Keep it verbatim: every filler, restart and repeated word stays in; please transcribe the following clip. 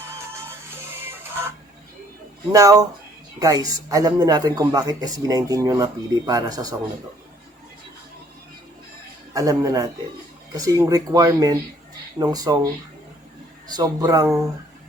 Now, guys, alam na natin kung bakit S B nineteen yung napili para sa song na to. Alam na natin. Kasi yung requirement ng song, sobrang